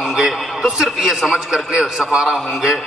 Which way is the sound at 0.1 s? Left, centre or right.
Centre.